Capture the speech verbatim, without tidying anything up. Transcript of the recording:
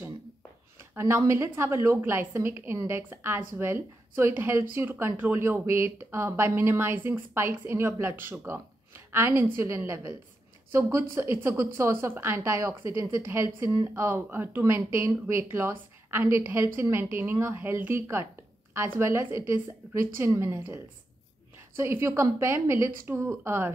Uh, now millets have a low glycemic index as well, so it helps you to control your weight uh, by minimizing spikes in your blood sugar and insulin levels. So good, it's a good source of antioxidants. It helps in uh, uh, to maintain weight loss, and it helps in maintaining a healthy gut, as well as it is rich in minerals. So if you compare millets to uh,